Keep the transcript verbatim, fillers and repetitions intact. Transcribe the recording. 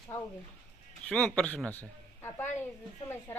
ભાવુબેન. શું પ્રશ્ન છે? આ પાણી સમયસર.